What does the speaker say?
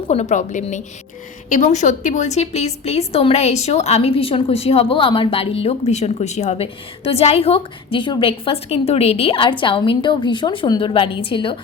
কোনো প্রবলেম নেই। এবং সত্যি বলছি, প্লিজ প্লিজ তোমরা এসো, আমি ভীষণ খুশি হব, আমার বাড়ির লোক ভীষণ খুশি হবে। তো যাই হোক, যিশুর ব্রেকফাস্ট কিন্তু রেডি, আর চাউমিনটাও ভীষণ সুন্দর বানিয়েছিল।